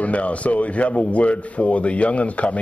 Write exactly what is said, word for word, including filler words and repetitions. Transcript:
Now, so if you have a word for the young and coming.